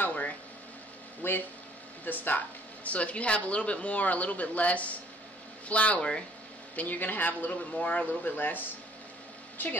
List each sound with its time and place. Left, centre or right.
0.0 s a sound: left
1.2 s speech: left; by 6.2 s centre
6.7 s speech: left